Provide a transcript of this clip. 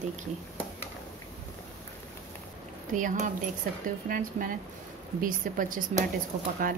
देखिए, तो यहाँ आप देख सकते हो फ्रेंड्स, मैंने 20 से 25 मिनट इसको पका।